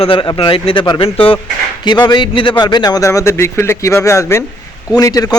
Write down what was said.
আপনারা ইট নিতে পারবেন। তো কিভাবে ইট নিতে পারবেন, আমাদের ব্রিকফিল্ডে কিভাবে আসবেন, কোন ইটের কত।